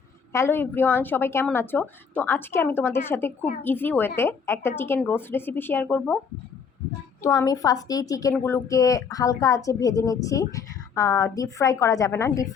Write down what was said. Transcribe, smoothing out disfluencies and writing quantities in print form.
Hello everyone, সবাই কেমন আছো? তো আজকে আমি তোমাদের সাথে খুব ইজি ওয়েতে একটা chicken roast recipe share করব। তো আমি ফার্স্টেই চিকেনগুলোকে হালকা আঁচে ভেজে নিচ্ছি। ডিপ ফ্রাই করা যাবে না, ডিপ।